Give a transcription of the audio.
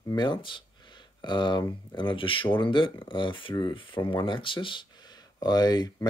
mount, and I just shortened it through from one axis. I